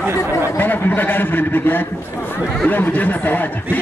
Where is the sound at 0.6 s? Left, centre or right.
Left.